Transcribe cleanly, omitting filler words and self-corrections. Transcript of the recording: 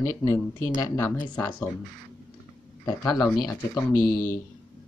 นิดหนึ่งที่แนะนำให้สะสม แต่ท่านเหล่านี้อาจจะต้องมี